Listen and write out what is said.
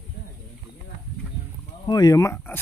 Oh iya, Mak.